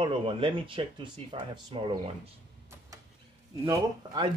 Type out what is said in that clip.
One. Let me check to see if I have smaller ones. No, I